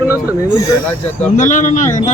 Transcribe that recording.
ఎలా చేద్దాం?